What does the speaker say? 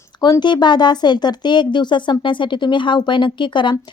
कोणतीही बाधा असेल तर ती एक दिवसात संपण्यासाठी तुम्ही हा उपाय नक्की करा.